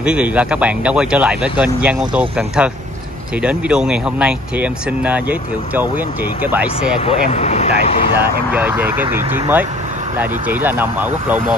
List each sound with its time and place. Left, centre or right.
0.0 s speech: centre
7.1 s speech: left
8.5 s speech: centre